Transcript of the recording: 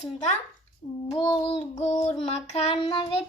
Bulgur, makarna ve